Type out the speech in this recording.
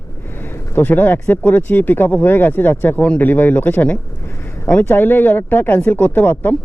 তো সেটাও অ্যাকসেপ্ট করেছি, পিক আপও হয়ে গেছে, যাচ্ছে এখন ডেলিভারি লোকেশানে। আমি চাইলে এই অর্ডারটা ক্যান্সেল করতে পারতাম।